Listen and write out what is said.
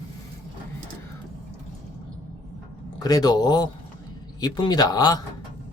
그래도 이쁩니다.